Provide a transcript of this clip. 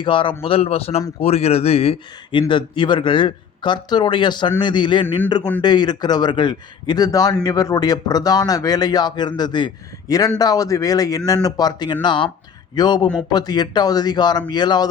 அதிகாரம் முதல் வசனம் கூறுகிறது, இவர்கள் கர்த்தருடைய சந்நிதியிலே நின்று கொண்டே இருக்கிறவர்கள். இதுதான் இவர்களுடைய பிரதான வேலையாக இருந்தது. இரண்டாவது வேலை என்னன்னு பார்த்தீங்கன்னா, யோபு 38வது அதிகாரம் 7வது.